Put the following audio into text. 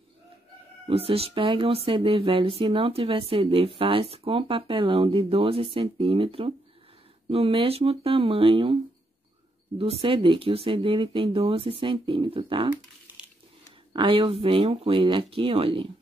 Vocês pegam o CD velho, se não tiver CD, faz com papelão de 12 centímetros, no mesmo tamanho do CD, que o CD ele tem 12 centímetros, tá? Aí, eu venho com ele aqui, olha.